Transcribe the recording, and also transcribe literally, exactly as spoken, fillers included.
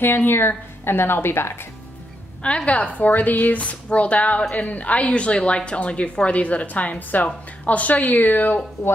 Pan here, and then I'll be back. I've got four of these rolled out, and I usually like to only do four of these at a time, so I'll show you what.